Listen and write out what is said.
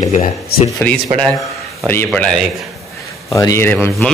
लग रहा है, सिर्फ फ्रीज पड़ा है और ये पड़ा है एक, और ये रहे मम्मी।